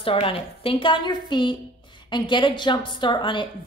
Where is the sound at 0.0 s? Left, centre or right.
Left.